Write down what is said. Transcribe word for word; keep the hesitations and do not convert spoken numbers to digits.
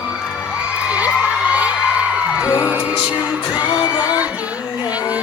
รู้ถึงฉันขอร้องยังไง